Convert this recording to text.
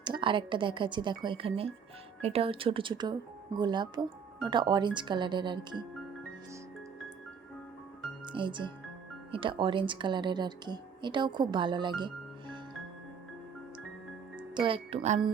তো আর একটা দেখাচ্ছি, দেখো এখানে, এটাও ছোট ছোট গোলাপ, ওটা অরেঞ্জ কালারের আর কি। এই যে এটা অরেঞ্জ কালারের আর কি, এটাও খুব ভালো লাগে। তো একটু আমি।